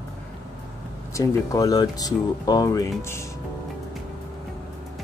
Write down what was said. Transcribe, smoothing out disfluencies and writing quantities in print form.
Change the color to orange.